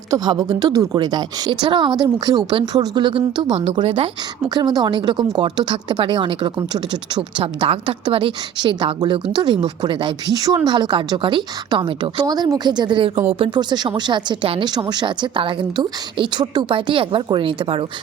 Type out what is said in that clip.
ভাবও কিন্তু দূর করে দেয়। এছাড়াও আমাদের মুখের ওপেন পোর্সগুলো কিন্তু বন্ধ করে দেয়। মুখের মধ্যে অনেক রকম গর্ত থাকতে পারে, অনেক রকম ছোটো ছোটো ছোপছাপ দাগ থাকতে পারে, সেই দাগগুলো কিন্তু রিমুভ করে দেয়। ভীষণ ভালো কার্যকারী টমেটো। তোমাদের মুখে যাদের এরকম ওপেন পোর্সের সমস্যা আছে, ট্যানের সমস্যা আছে, তারা কিন্তু এই ছোট্ট উপায়টি একবার করে নিতে পারো।